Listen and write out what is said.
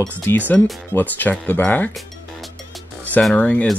Looks decent. Let's check the back. Centering is